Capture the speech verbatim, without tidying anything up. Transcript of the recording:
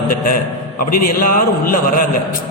வந்துட்டேன் அப்படின்னு எல்லாரும் உள்ள வராங்க.